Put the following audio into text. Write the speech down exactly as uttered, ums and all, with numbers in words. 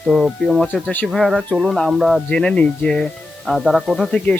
তো প্রিয় মৎস্য চাষি ভাইয়ারা, চলুন আমরা জেনে নিই যে তারা কোথা থেকে।